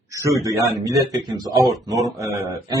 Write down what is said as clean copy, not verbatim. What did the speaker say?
Şuydu, yani milletvekilimiz aort en